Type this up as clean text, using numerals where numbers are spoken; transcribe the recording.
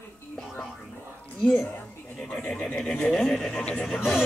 Yeah. Yeah.